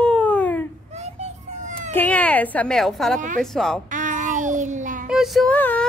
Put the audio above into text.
Quem é essa, Mel? Fala pro pessoal. Ayla. Eu sou a